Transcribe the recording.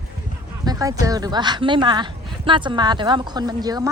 ไม่ค่อยเจอหรือว่าไม่มา น่าจะมาแต่ว่าคนมันเยอะมาก